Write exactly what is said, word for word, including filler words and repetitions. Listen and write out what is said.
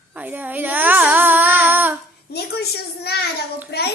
Ајде, ајде. Некој што знае, некој што знае да го прави.